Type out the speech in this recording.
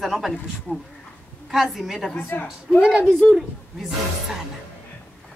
Naomba nikushukuru. Kazi imeenda vizuri. Imeenda vizuri. Vizuri sana.